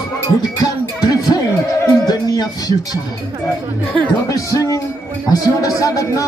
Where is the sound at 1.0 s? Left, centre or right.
Left.